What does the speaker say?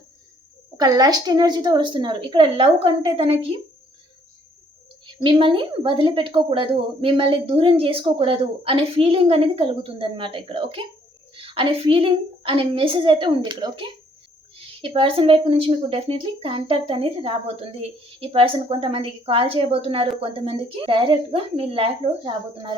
ఒక లస్ట్ ఎనర్జీతో వస్తున్నారు. ఇక్కడ లవ్ కంటే తనకి మిమ్మల్ని వదిలిపెట్టుకోకూడదు, మిమ్మల్ని దూరం చేసుకోకూడదు అనే ఫీలింగ్ అనేది కలుగుతుంది అనమాట ఇక్కడ. ఓకే, అనే ఫీలింగ్ అనే మెసేజ్ అయితే ఉంది ఇక్కడ. ఓకే, ఈ పర్సన్ వైపు నుంచి మీకు డెఫినెట్లీ కాంటాక్ట్ అనేది రాబోతుంది. ఈ పర్సన్ కొంతమందికి కాల్ చేయబోతున్నారు, కొంతమందికి డైరెక్ట్గా మీ లైఫ్లో రాబోతున్నారు.